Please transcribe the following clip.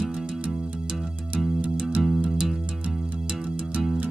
(no speech)